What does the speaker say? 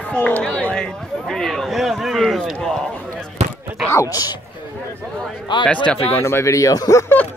Full length field. Yeah, there you go. Ouch! That's definitely going to my video.